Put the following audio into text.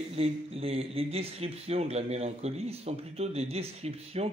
Les descriptions de la mélancolie sont plutôt des descriptions.